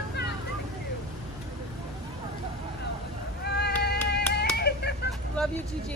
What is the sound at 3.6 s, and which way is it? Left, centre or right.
Cat, left.